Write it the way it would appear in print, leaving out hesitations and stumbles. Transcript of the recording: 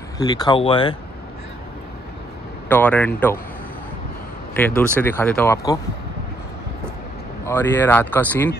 लिखा हुआ है टोरंटो, ठीक है, दूर से दिखा देता हूँ आपको। और ये रात का सीन।